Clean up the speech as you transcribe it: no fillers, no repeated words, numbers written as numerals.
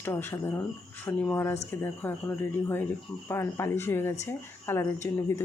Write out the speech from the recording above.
অসাধারণ। শনি মহারাজকে দেখো এখনও রেডি হয়ে পালিশ হয়ে গেছে কালারের জন্য ভিতর।